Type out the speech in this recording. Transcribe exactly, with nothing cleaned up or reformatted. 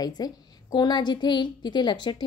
कोना जिथे येईल तिथे लक्षात ठेवा.